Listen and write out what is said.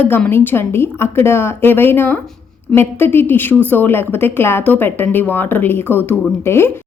గమనించండి, అక్కడ ఏవైనా మెత్తటి టిష్యూసో లేకపోతే క్లాతో పెట్టండి వాటర్ లీక్ అవుతూ ఉంటే.